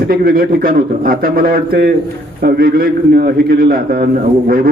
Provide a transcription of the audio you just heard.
एक वेगळं ठिकाण होतं. आता मला वाटते वेगळे हे केलेलं आता वैभव.